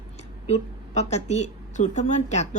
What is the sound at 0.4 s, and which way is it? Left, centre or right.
A woman's voice, left.